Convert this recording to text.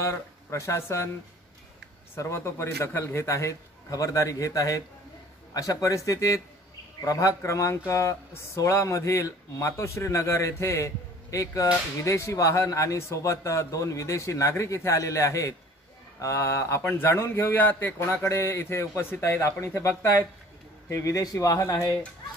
प्रशासन सर्वतोपरी दखल घेत आहेत, खबरदारी घेत आहेत. अशा परिस्थितीत प्रभाग क्रमांक 16 मधील मातोश्री नगर येथे एक विदेशी वाहन आणि सोबत दोन विदेशी नागरिक इथे आलेले आहेत. आपण जाणून घेऊया ते कोणाकडे इथे उपस्थित आहेत. आपण इथे बघतायत, हे विदेशी वाहन आहे.